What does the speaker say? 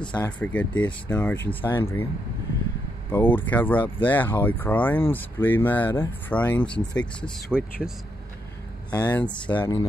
Africa, Diss, Norwich and Sandringham. But all to cover up their high crimes, blue murder, frames and fixes, switches, and certainly